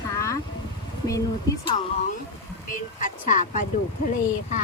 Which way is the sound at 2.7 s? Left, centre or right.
Left.